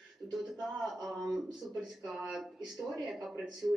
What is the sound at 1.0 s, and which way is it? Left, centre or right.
Speech, centre.